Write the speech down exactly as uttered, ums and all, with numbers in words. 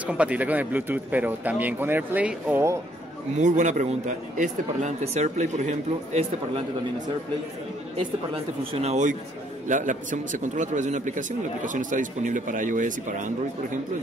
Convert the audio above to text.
Es compatible con el Bluetooth, pero también con AirPlay o... Muy buena pregunta. Este parlante es AirPlay, por ejemplo. Este parlante también es AirPlay. Este parlante funciona hoy. La, la, se, se controla a través de una aplicación. La aplicación está disponible para iOS y para Android, por ejemplo.